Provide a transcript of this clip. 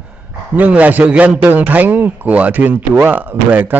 Nhưng là sự ghen tương thánh của Thiên Chúa về các.